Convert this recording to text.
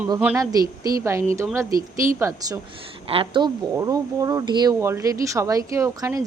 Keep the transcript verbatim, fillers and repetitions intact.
সম্ভাবনা দেখতেই পাইনি। তোমরা দেখতেই পাচ্ছ এত বড় বড় ঢেউ, অলরেডি সবাইকে ওখানে।